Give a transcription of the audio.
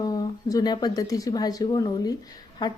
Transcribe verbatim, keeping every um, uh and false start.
जुन्या पद्धतीची भाजी बनवली. हा.